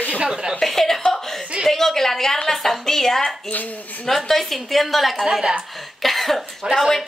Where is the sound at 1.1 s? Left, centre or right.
Centre.